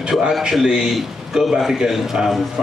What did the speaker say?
To actually go back again.